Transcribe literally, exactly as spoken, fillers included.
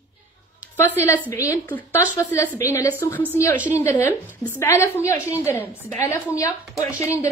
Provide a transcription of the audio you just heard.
فاصلة سبعين، ثلاثة عشر فاصلة سبعين على السوم خمسمية وعشرين درهم ب سبعة آلاف ومية وعشرين درهم، سبعة آلاف ومية وعشرين درهم.